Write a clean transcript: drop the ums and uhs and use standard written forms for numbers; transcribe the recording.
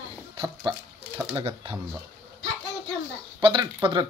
ꯊꯠꯄ, ꯊꯠꯂꯒ ꯊꯝꯕ꯫ ꯊꯠꯂꯒ ꯊꯝꯕ꯫ ꯄꯗ꯭ꯔꯠ ꯄꯗ꯭ꯔꯠ꯫